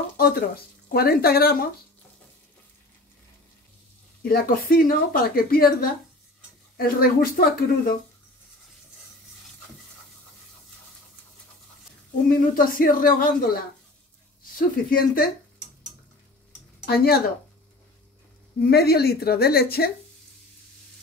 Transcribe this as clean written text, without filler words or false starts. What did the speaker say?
Otros 40 gramos y la cocino para que pierda el regusto a crudo. Un minuto así rehogándola, suficiente. Añado medio litro de leche.